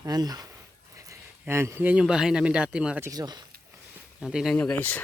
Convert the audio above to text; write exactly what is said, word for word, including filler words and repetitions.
Yan. Yan, yan yung bahay namin dati, mga kachikso. Yan, tingnan nyo, guys.